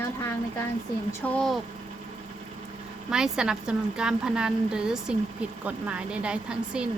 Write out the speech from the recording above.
วทางในการเสี่ยงโชค ไม่สนับสนุนการพนันหรือสิ่งผิดกฎหมายใดๆทั้งสิ้น